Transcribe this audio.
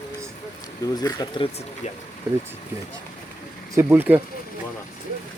Білозірка 35. 35. Цибулька. 12.